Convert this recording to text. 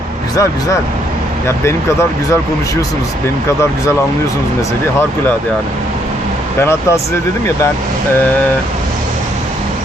Güzel güzel. Ya benim kadar güzel konuşuyorsunuz. Benim kadar güzel anlıyorsunuz meseleyi. Harikulade yani. Ben hatta size dedim ya ben.